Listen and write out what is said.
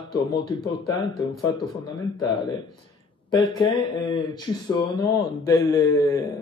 Molto importante, un fatto fondamentale, perché ci sono delle